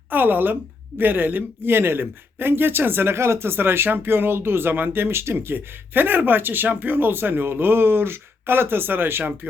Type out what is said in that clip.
Alalım, verelim, yenelim. Ben geçen sene Galatasaray şampiyon olduğu zaman demiştim ki Fenerbahçe şampiyon olsa ne olur? Galatasaray şampiyon.